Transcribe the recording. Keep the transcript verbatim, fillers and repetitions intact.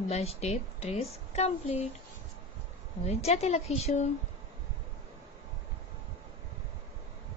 By step trace complete. હવે જાતે લખીશું.